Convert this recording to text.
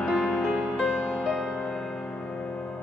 (no speech)